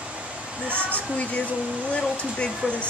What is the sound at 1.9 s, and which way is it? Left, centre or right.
Speech, left.